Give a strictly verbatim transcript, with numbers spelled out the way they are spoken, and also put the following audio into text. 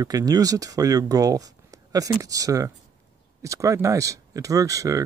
You can use it for your golf. I think it's uh, it's quite nice. It works uh,